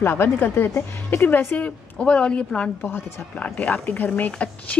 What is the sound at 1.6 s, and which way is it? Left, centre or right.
Speech, left.